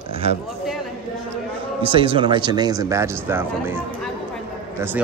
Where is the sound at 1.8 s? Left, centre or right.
Centre.